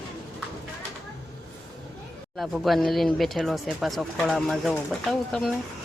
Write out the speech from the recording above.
ભગવાનને લઈને બેઠેલો છે પાછો ખોળામાં. જવો, બતાવું તમને.